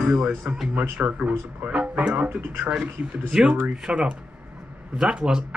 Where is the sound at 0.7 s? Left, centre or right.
Right.